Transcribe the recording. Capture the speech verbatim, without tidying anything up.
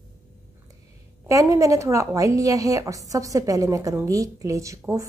Pan में मैंने थोड़ा ऑयल लिया है और सबसे पहले मैं करूँगी कलेजी को।